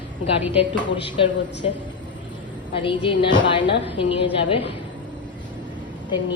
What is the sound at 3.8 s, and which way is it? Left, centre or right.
Speech, centre.